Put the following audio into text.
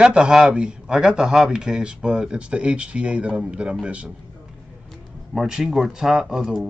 Got the hobby. I got the hobby case, but it's the HTA that I'm missing. Marcin Gortat of the